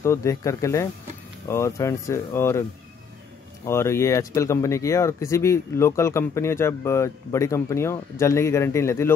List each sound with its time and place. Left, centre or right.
0.0 s speech: centre
3.6 s speech: centre